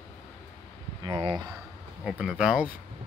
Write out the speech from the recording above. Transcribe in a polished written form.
We'll open the valve.